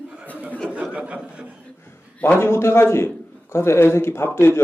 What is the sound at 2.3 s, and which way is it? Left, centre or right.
A man's voice, left.